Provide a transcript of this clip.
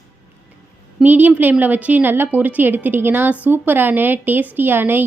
medium ஃப்ளேமில் வச்சு நல்லா பொரித்து எடுத்துட்டிங்கன்னா சூப்பரான டேஸ்டியான